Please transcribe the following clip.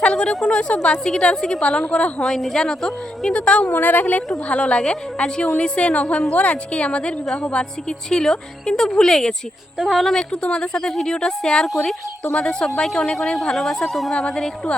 করে কোনো এসব বার্ষিকী টার্ষিকী পালন করা হয়নি জানো তো, কিন্তু তাও মনে রাখলে একটু ভালো লাগে। আজকে 19শে নভেম্বর, আজকেই আমাদের বিবাহ বার্ষিকী ছিল, কিন্তু ভুলে গেছি। তো ভাবলাম একটু তোমাদের সাথে ভিডিওটা শেয়ার করি। তোমাদের সবাইকে অনেক অনেক ভালোবাসা, তোমরা আমাদের একটু।